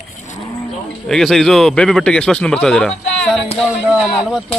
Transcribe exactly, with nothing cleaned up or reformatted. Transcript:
ಹೇಗೆ ಸರ್ ಇದು ಬೇಬಿ ಬೆಟ್ಟಕ್ಕೆ ಎಷ್ಟು ವರ್ಷದಿಂದ ಬರ್ತಾ ಇದ್ದೀರಾ? ಸರ್, ಈಗ ಒಂದು ನಲವತ್ತು.